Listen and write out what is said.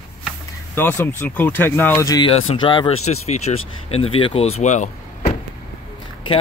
There's also some cool technology, some driver assist features in the vehicle as well.